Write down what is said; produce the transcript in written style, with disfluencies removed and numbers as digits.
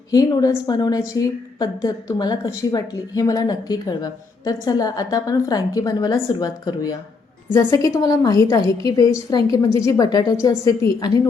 ही noodles बनवण्याची पद्धत तुम्हाला कशी वाटली हे मला नक्की कळवा. तर चला, आता आपण फ्रँकी बनवायला सुरुवात करूया. जसं की तुम्हाला माहीत आहे की व्हेज फ्रँकी म्हणजे जी बटाट्याची असते ती आणि.